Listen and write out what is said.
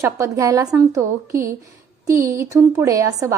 शपथ घ्यायला सांगतो की ती इथून पुढे असं.